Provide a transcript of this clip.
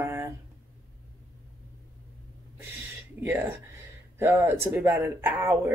Yeah. It took me about an hour.